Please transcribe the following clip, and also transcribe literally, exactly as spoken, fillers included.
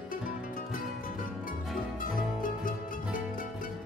(no speech)